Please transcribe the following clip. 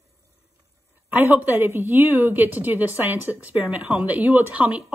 I hope that if you get to do this science experiment home, that you will tell me